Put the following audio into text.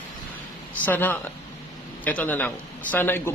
Sana, eto na lang, sana.